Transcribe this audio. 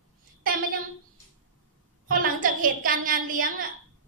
แต่มันยัง พอหลังจากเหตุการณ์งานเลี้ยงอะ